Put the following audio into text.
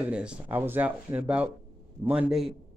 Evidence. I was out and about Monday.